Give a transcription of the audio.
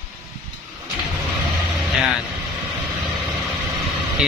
Ayan.